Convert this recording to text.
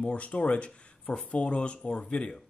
More storage for photos or video.